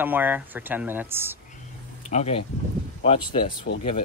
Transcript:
Somewhere for 10 minutes. Okay, watch this. We'll give it.